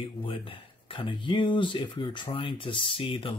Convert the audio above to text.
Would kind of use if we were trying to see the